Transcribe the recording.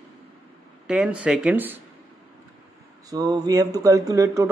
10 seconds. So we have to calculate total.